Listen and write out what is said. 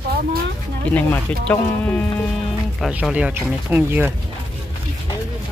Cái này mà cho trong ta cho liều chúng mình phong dưa.